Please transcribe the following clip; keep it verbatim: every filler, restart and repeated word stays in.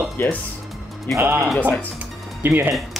Yes. You got me in your Ah, come. sights. Give me your hand.